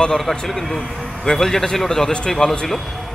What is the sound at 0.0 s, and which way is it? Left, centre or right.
A man's voice, centre.